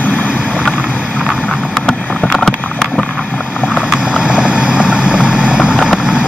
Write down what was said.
(no speech)